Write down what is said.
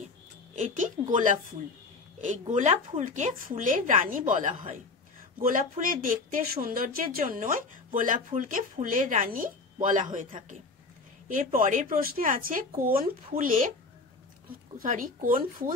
এটি গোলাপ ফুল। এই গোলাপ ফুলকে ফুলের রানী বলা হয়। গোলাপ ফুলের দেখতে সৌন্দর্যের জন্যই গোলাপ ফুলকে ফুলের রানী বলা হয়ে থাকে। এর পরের প্রশ্নে আছে কোন ফুল।